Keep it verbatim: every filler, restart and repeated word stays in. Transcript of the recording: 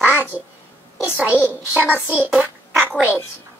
Isso aí chama-se cacoete.